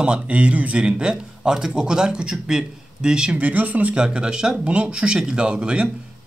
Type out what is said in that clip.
Zaman eğri üzerinde artık o kadar küçük bir değişim veriyorsunuz ki arkadaşlar, bunu şu şekilde algılayın.